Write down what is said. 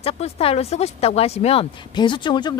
짝분 스타일로 쓰고 싶다고 하시면 배수층을 좀